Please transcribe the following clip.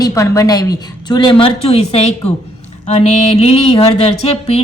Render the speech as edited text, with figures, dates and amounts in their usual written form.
પણ બનાવી, ચૂલે મરચું શેક્યું અને લીલી હળદર છે.